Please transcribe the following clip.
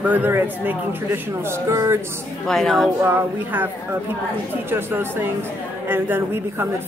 Whether it's making traditional skirts, Right you know, we have people who teach us those things, and then we become the